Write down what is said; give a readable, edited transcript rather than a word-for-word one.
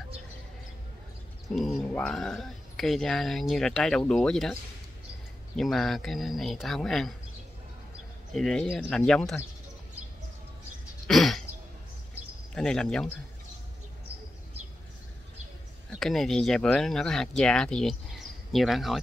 Quả cây ra như là trái đậu đũa gì đó, nhưng mà cái này ta không có ăn, thì để làm giống thôi. Cái này làm giống thôi. Cái này thì vài bữa nó có hạt già thì nhiều bạn hỏi.